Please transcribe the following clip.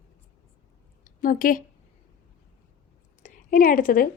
നോക്കിയേ. ഇനി അടുത്തത്.